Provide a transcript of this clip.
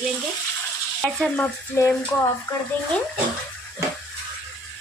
लेंगे। ऐसे हम अब फ्लेम को ऑफ कर देंगे।